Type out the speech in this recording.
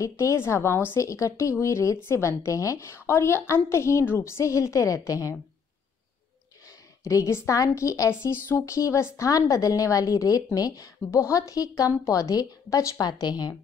तेज हवाओं से इकट्ठी हुई रेत से बनते हैं और यह अंतहीन रूप से हिलते रहते हैं। रेगिस्तान की ऐसी सूखी व स्थान बदलने वाली रेत में बहुत ही कम पौधे बच पाते हैं।